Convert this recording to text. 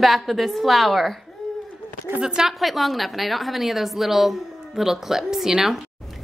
Back with this flower, because it's not quite long enough and I don't have any of those little clips, you know?